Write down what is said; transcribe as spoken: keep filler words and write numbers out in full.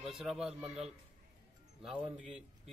Basheerabad mandal Navandgi.